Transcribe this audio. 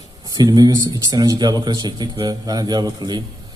Filmi biz 2 sene önce Diyarbakır'da çektik ve ben de Diyarbakırlıyım.